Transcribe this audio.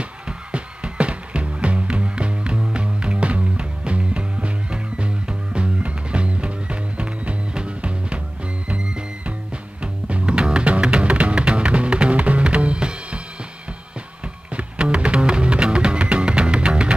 (no speech)